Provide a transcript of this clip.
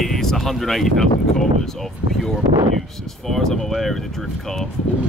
It's 180,000 kilometers of pure abuse. As far as I'm aware, it's a drift car for all